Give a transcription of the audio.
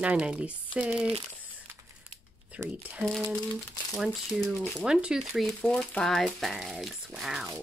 9.96, 3.10, 1, 2, 1, 2, 3, 4, 5 bags. Wow.